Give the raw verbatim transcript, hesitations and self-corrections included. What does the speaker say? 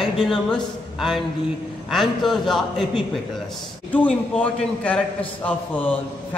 Didynamous and the anthers are epipetalous. Two important characters of uh,